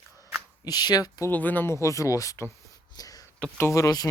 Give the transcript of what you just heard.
І ще половина мого зросту. Тобто ви розумієте.